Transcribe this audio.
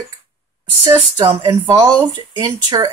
System involved inter